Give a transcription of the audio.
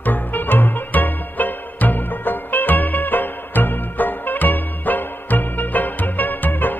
(no speech)